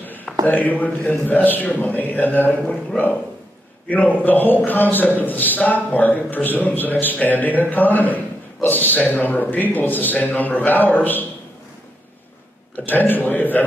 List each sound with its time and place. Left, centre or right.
0.0 s a sound: left
0.5 s a man's voice: left
3.9 s a man's voice: left
12.8 s a man's voice: left